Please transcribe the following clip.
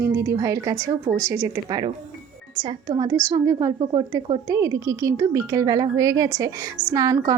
দিদিভাইয়ের কাছেও পৌঁছে যেতে পারো। আচ্ছা, তোমাদের সঙ্গে গল্প করতে করতে এদিকে কিন্তু বিকেলবেলা হয়ে গেছে। স্নান।